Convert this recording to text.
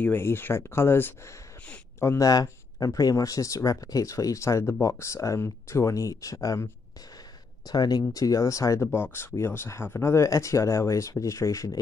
UAE striped colours on there, and pretty much this replicates for each side of the box, two on each. Turning to the other side of the box, we also have another Etihad Airways registration.